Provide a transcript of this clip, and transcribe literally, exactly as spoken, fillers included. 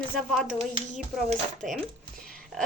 Не завадило її провести.